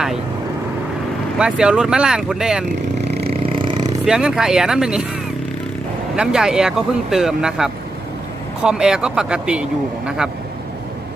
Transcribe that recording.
ว่าเสียวรถมาล่างผลได้อัน เสียเงินค่าแอร์นั่นเป็นนี่ น้ำยาแอร์ก็เพิ่งเติมนะครับ คอมแอร์ก็ปกติอยู่นะครับ